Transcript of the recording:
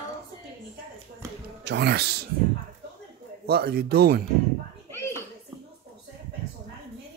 Jonas, what are you doing?